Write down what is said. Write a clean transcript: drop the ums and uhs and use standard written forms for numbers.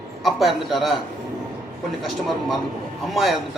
அப்பா இறந்துட்டாரா கொஞ்சம் கஷ்டமாக இருக்கும், மறந்து போடுவோம். அம்மா இறந்துட்டாங்க.